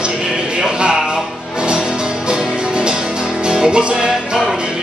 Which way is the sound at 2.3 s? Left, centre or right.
Right.